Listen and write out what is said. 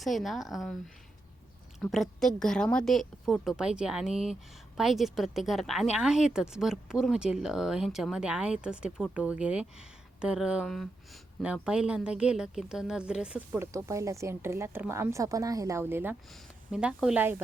असं आहे ना, प्रत्येक घरामध्ये फोटो पाहिजे आणि पाहिजेच प्रत्येक घरात आणि आहेतच भरपूर, म्हणजे ह्यांच्यामध्ये आहेतच ते फोटो वगैरे. तर पहिल्यांदा गेलं की तो नजरेसच पडतो पहिल्याच एंट्रीला. तर मग आमचा पण आहे लावलेला, मी दाखवला आहे.